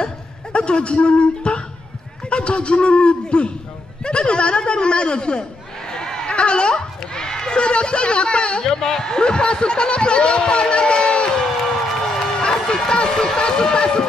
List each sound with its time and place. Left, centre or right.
0.5 s speech: left
5.9 s a sound: left
6.3 s speech: left
8.6 s speech: centre
9.1 s speech: left
12.4 s run: left
13.1 s speech: centre